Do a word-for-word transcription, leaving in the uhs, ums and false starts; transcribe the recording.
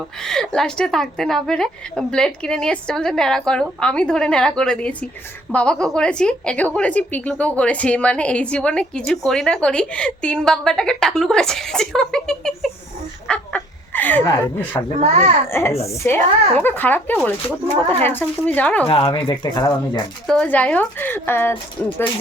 লাস্টে থাকতে না পেরে ব্লেড কিনে নিয়ে এসেছে, বলছে ন্যাড়া করো। আমি ধরে ন্যাড়া করে দিয়েছি, বাবাকেও করেছি, একেও করেছি, পিকলুকেও করেছি। মানে এই জীবনে কিছু করি না করি, তিন বাব্বাটাকে টাকলু করে ছেড়েছি আমি। না, এমনি সাজলে ভালো লাগে। সে তোমাকে খারাপ কে বলেছে গো? তুমি কত হ্যান্ডসাম তুমি জানো? না, আমি দেখতে খারাপ, আমি জানি। তো যাই হোক, আহ, তো।